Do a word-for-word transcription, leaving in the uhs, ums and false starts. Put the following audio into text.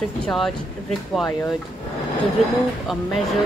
Charge required to remove a measure.